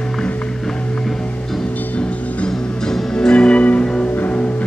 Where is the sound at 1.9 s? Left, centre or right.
Left.